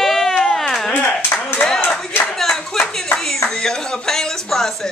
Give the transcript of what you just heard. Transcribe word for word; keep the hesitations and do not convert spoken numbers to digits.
Yeah. Yeah, we get it done quick and easy, a, a painless process.